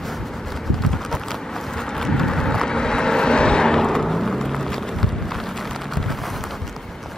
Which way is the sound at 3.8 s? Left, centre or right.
Centre.